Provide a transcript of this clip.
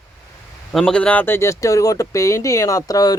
നമുക്കിതിനകത്ത് just ഒരു coat paint ചെയ്യണം, അത്ര.